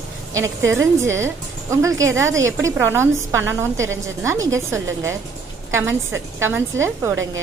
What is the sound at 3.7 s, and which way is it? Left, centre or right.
Speech, right.